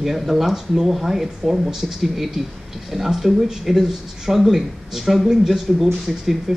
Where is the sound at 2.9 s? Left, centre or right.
Centre.